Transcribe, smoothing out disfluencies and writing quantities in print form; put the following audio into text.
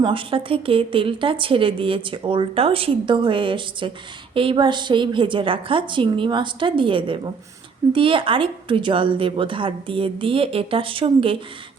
মশলা থেকে তেলটা ছেড়ে দিয়েছে, ওলটাও সিদ্ধ হয়ে এসছে। এইবার সেই ভেজে রাখা চিংড়ি মাছটা দিয়ে দেব। দিয়ে আরেকটু জল দেব ধার দিয়ে দিয়ে এটার সঙ্গে।